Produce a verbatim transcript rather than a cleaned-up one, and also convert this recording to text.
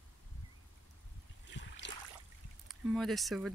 Море сегодня.